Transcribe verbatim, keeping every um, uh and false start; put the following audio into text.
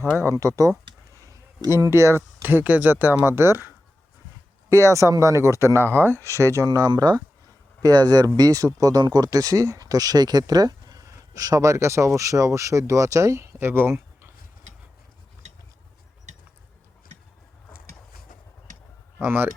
হয়, অন্তত ইন্ডিয়ার থেকে যাতে আমাদের পেঁয়াজ আমদানি করতে না হয়, সেই জন্য আমরা পেঁয়াজের বীজ উৎপাদন করতেছি। তো সেই ক্ষেত্রে সবার কাছে অবশ্যই অবশ্যই দোয়া চাই এবং আমার।